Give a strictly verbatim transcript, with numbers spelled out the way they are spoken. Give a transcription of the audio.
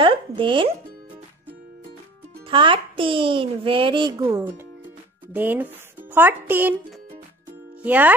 Then thirteen. Very good. Then fourteen. Here.